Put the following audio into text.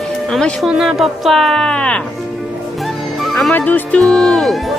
আমার সোনা পাপ্পা, আমার দুষ্টু।